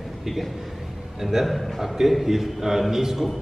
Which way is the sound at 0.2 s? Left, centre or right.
Centre.